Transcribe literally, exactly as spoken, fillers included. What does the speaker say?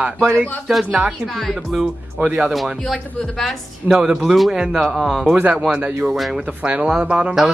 But it does not compete with the blue or the other one. You like the blue the best? No, the blue and the, um, what was that one that you were wearing with the flannel on the bottom? That was